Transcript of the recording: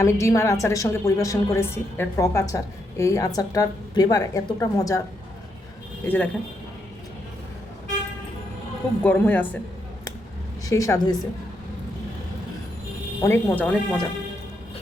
আমি ডিম আর আচারের সঙ্গে পরিবেশন করেছি, এটা টক আচার। এই আচারটার ফ্লেভার এতটা মজা, এই যে দেখেন খুব গরম হয়ে আছে, সেই স্বাদ হয়েছে, অনেক মজা, অনেক মজা।